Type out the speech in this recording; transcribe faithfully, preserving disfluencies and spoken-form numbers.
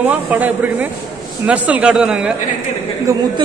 படம் எப்படி இருக்குன்னு மெர்சல் காட்டுதான் நாங்கள். இங்கே முத்து.